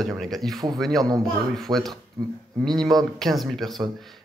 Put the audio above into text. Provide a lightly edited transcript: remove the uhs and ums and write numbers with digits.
Les gars. Il faut venir nombreux, il faut être minimum 15 000 personnes.